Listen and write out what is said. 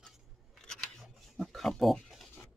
A couple.